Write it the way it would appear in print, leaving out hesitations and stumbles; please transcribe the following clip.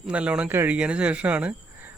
നല്ലോണം കഴുകിയതിന് ശേഷമാണ്.